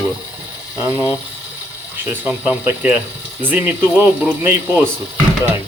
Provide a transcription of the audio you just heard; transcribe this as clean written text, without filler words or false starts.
А ну, щось вам там таке зімітував брудний посуд. Так.